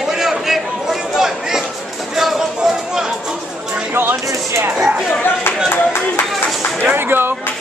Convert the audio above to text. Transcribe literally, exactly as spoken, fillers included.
What up, Nick? More than one, Nick. More than one. Go under his jab. There you go.